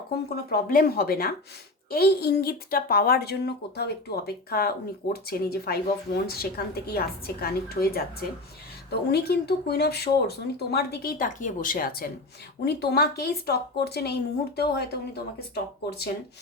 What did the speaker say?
রকম কোনো প্রবলেম হবে না। এই ইঙ্গিতটা পাওয়ার জন্য কোথাও একটু অপেক্ষা উনি করছেন। এই যে five of wands সেখান থেকেই আসছে, কানেক্ট হয়ে যাচ্ছে। তো উনি কিন্তু queen of swords, উনি তোমার দিকেই তাকিয়ে বসে আছেন, উনি তোমাকেই স্টক করছেন। এই মুহূর্তেও হয়তো উনি তোমাকে স্টক করছেন।